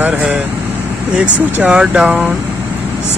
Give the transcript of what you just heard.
है 104 डाउन।